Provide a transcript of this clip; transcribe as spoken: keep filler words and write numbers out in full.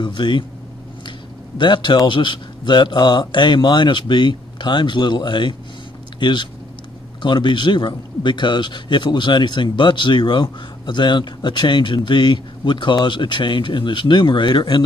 Of V. That tells us that uh, A minus B times little a is going to be zero, because if it was anything but zero, then a change in V would cause a change in this numerator, and